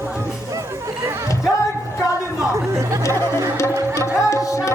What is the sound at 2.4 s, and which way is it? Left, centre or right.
Chatter, right.